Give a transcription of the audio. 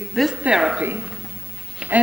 This therapy.